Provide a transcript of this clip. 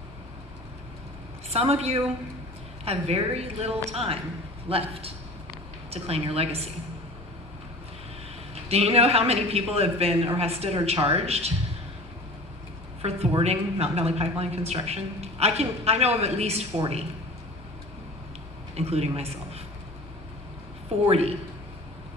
Some of you have very little time left to claim your legacy. Do you know how many people have been arrested or charged for thwarting Mountain Valley Pipeline construction? I know of at least 40, including myself. 40.